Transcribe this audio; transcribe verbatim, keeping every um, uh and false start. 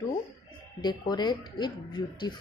To decorate it beautifully.